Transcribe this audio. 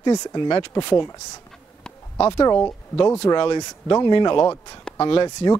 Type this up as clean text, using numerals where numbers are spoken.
And match performers. After all, those rallies don't mean a lot unless you